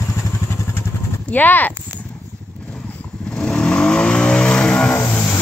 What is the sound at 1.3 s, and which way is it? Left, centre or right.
Speech, left.